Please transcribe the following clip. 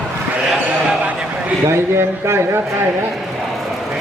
ใจเย็นใกล้แล้วใกล้แล้ว